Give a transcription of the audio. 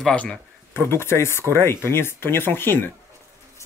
Ważne, produkcja jest z Korei, to nie są Chiny.